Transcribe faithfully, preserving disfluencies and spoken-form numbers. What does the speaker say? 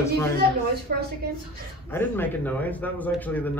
Did you do that noise for us again? I didn't make a noise. That was actually the.